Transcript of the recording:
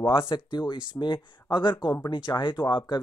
सकते हो। इसमें अगर कंपनी चाहे तो आपका।